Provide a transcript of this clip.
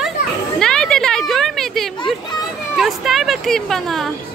Neredeler görmedim. Göster bakayım bana.